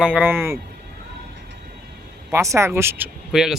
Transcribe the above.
কারণ 5 আগস্ট হয়ে গেছে।